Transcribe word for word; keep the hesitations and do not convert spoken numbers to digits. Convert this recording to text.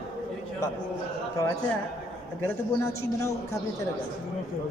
بەڵێ، کەواتە ئەگەڕێتە بۆ ناوچی؟ بۆ ناو کابرێتەرەکە.